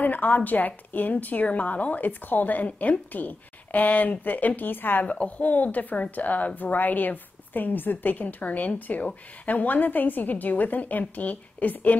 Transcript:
An object into your model, it's called an empty, and the empties have a whole different variety of things that they can turn into. And one of the things you could do with an empty is